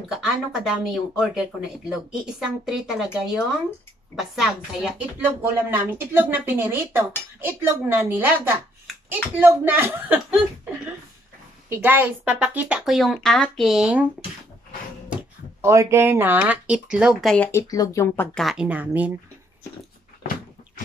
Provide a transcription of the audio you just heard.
Gaano kadami yung order ko na itlog. Iisang tray talaga yung basag. Kaya itlog ulam namin. Itlog na pinirito. Itlog na nilaga. Itlog na... Okay guys, papakita ko yung aking order na itlog. Kaya itlog yung pagkain namin.